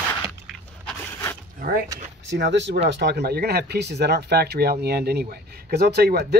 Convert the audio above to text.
All right. See, now this is what I was talking about. You're going to have pieces that aren't factory out in the end anyway. Because I'll tell you what,